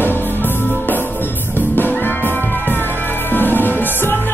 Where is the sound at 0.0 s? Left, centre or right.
Left.